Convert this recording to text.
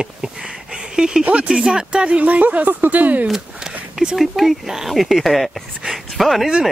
What does that daddy make us do? It's all wet now. Yeah, it's fun, isn't it?